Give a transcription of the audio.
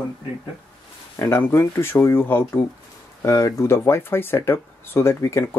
Printer, and I'm going to show you how to do the Wi-Fi setup so that we can